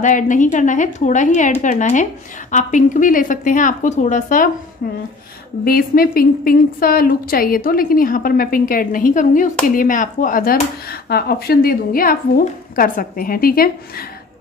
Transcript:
Add नहीं करना है, थोड़ा ही ऐड करना है। आप पिंक भी ले सकते हैं, आपको थोड़ा सा बेस में पिंक पिंक सा लुक चाहिए तो, लेकिन यहाँ पर मैं पिंक ऐड नहीं करूँगी। उसके लिए मैं आपको अदर ऑप्शन दे दूँगी, आप वो कर सकते हैं, ठीक है।